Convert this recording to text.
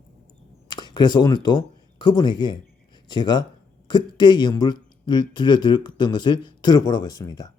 그래서 오늘 또 그분에게 제가 그때 염불을 들려드렸던 것을 들어보라고 했습니다.